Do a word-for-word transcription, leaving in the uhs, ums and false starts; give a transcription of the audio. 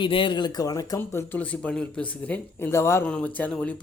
நேயர்களுக்கு வணக்கம். பெருத்துளசி பழனிவேல் பேசுகிறேன். இந்த வாரம் நம்ம சேனல் ஒளி.